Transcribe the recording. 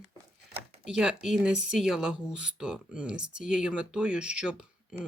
Я і не сіяла густо з цією метою, щоб